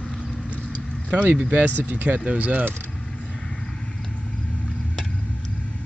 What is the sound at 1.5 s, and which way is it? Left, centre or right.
Speech, right.